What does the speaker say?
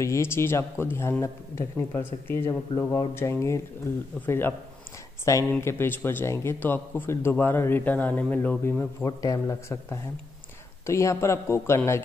तो ये चीज़ आपको ध्यान रखनी पड़ सकती है। जब आप लॉग आउट जाएंगे फिर आप साइन इन के पेज पर जाएंगे तो आपको फिर दोबारा रिटर्न आने में लॉबी में बहुत टाइम लग सकता है। तो यहाँ पर आपको करना।